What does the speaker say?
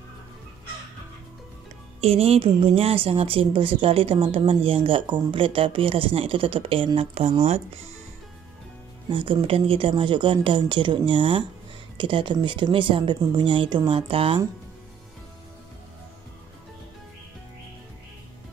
Ini bumbunya sangat simpel sekali teman-teman ya, nggak komplit tapi rasanya itu tetap enak banget. Nah, kemudian kita masukkan daun jeruknya, kita tumis-tumis sampai bumbunya itu matang.